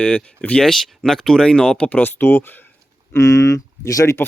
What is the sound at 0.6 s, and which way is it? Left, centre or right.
Speech, centre.